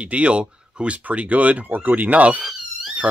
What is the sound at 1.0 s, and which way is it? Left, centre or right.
Speech, right.